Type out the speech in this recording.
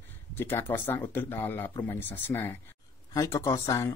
ជាការកសាងឧទ្ទិសដល់ព្រហ្មញ្ញសាសនា ហើយក៏កសាង។